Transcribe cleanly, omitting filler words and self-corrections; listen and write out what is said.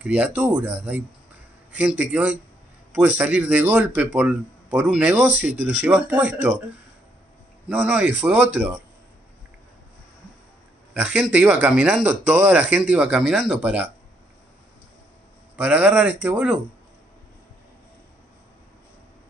Criaturas. Hay gente que hoy puede salir de golpe por un negocio y te lo llevas puesto. No, no, y fue otro. La gente iba caminando, toda la gente iba caminando para agarrar este boludo.